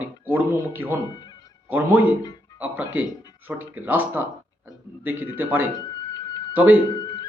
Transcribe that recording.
কর্মমুখী হন, কর্মই আপনাকে সঠিক রাস্তা দেখিয়ে দিতে পারে। তবে।